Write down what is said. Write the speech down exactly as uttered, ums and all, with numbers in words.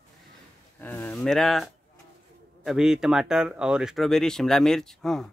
आ, मेरा अभी टमाटर और स्ट्रॉबेरी, शिमला मिर्च। हाँ।